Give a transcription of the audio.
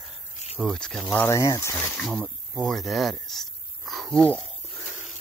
Oh, it's got a lot of ants in it. Moment, boy, that is cool.